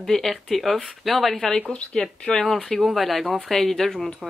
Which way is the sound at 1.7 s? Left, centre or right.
Left.